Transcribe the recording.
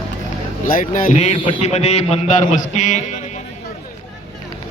Light नाही. Red पट्टीमध्ये Mandar Maske.